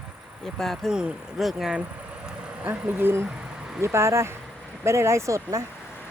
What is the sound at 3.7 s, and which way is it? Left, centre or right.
Speech, right.